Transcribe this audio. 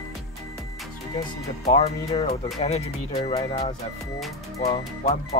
So you can see the bar meter or the energy meter right now is at full. Well, one bar.